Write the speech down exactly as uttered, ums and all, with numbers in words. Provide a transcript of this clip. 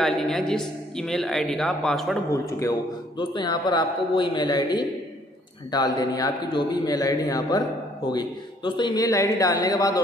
डालनी है जिस ईमेल आईडी का आप पासवर्ड भूल चुके हो। दोस्तों यहाँ पर आपको वो ईमेल आईडी डाल देनी है, आपकी जो भी ईमेल आईडी यहाँ पर होगी। दोस्तों ईमेल आईडी डालने के बाद।